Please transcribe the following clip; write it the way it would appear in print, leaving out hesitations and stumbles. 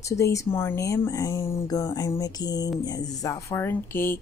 Today's morning, I'm making a saffron cake.